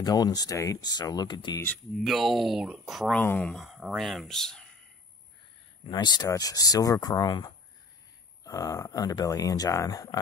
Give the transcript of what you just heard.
Golden State, so look at these gold chrome rims. Nice touch. Silver chrome underbelly engine.